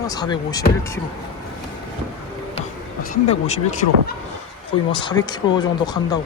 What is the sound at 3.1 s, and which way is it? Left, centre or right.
Speech, left.